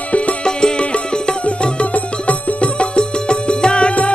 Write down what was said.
जागो।